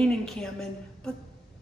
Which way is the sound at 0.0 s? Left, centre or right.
Centre.